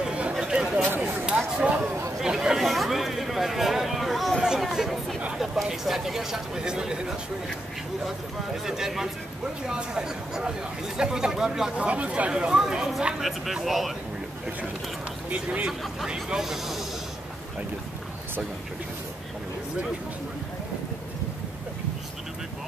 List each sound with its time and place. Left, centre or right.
0.0 s a sound: centre
2.2 s speech: centre
8.6 s speech: centre
11.7 s speech: right; by 13.9 s centre
15.2 s speech: centre